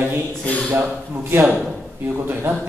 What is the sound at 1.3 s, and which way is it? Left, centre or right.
A man's voice, right.